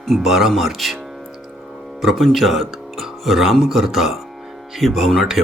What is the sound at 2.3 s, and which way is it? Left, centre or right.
Speech, centre.